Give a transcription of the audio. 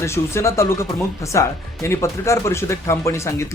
शिवसेना तालुका प्रमुख ठसाळ यांनी पत्रकार परिषदेत ठामपणे सांगितलं.